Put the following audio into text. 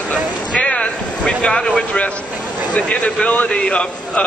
And we've got to address the inability of